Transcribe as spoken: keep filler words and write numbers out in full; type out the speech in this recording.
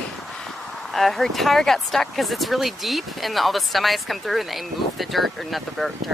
Uh, her tire got stuck because it's really deep and all the semis come through and they move the dirt, or not the dirt,